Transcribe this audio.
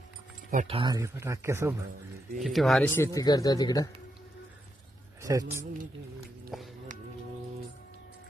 पठार आहे पटाके सब. किती भारी शेती करतात तिकडं.